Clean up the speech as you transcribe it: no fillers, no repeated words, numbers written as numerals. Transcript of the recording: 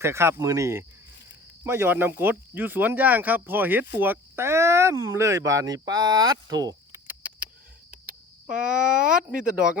แท้ครับมื้อนี้ มาหยอดน้ำกรดอยู่สวนยางครับ พ้อเห็ดปวกเต็มเลยบาดนี้ ปาดโธ่ ปาด มีแต่ดอก